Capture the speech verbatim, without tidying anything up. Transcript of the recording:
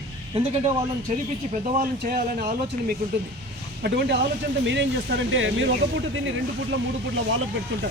ఎందుకంటే వాళ్ళని చదివించి పెద్దవాళ్ళని చేయాలనే ఆలోచన మీకు ఉంటుంది. అటువంటి ఆలోచనతో మీరేం చేస్తారంటే, మీరు ఒక పూట తిని రెండు పూట్ల, మూడు పూట్ల వాళ్ళకు పెడుతుంటారు.